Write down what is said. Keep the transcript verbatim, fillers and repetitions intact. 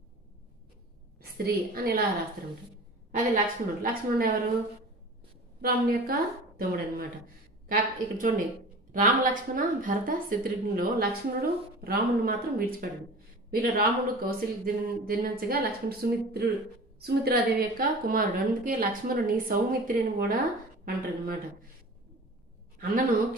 స్త్రీ అని ఇలా రాస్తారంట. అదే లక్ష్మణుడు. లక్ష్మణుడు ఎవరు? రాముని యొక్క తమ్ముడు అనమాట. ఇక్కడ చూడండి, రామ లక్ష్మణ భరత శత్రుఘ్నులో లక్ష్మణుడు రాముని మాత్రం విడిచిపెట్టడు. వీళ్ళు రాముడు కౌశల్య జన్మించగా లక్ష్మణుడు సుమిత్రుడు సుమిత్రాదేవి యొక్క కుమారుడు. అందుకే లక్ష్మణుడిని సౌమిత్రి అని కూడా అంటారు అనమాట. అన్నను.